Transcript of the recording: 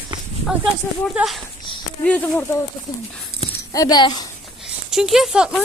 Arkadaşlar burada büyüdüm orada ortasında. Ebe. Çünkü Fatma.